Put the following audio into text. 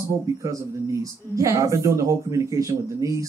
Because of Denise. Yes. I've been doing the whole communication with Denise.